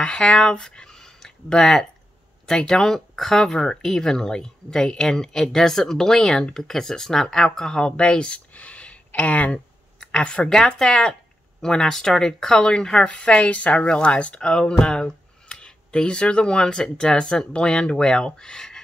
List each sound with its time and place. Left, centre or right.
0.0 s speech: centre